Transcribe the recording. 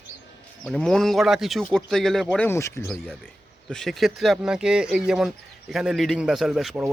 মানে মন গড়া কিছু করতে গেলে পরে মুশকিল হয়ে যাবে। তো সেক্ষেত্রে আপনাকে এই যেমন এখানে লিডিং ব্যাসাল ব্যাস।